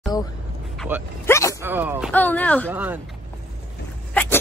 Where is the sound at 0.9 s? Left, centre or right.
Right.